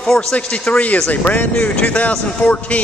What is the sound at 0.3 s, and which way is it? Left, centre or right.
Speech, left.